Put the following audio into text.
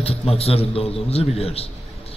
Tutmak zorunda olduğumuzu biliyoruz.